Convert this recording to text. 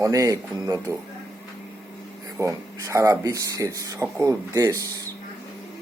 অনেক উন্নত এবং সারা বিশ্বের সকল দেশ।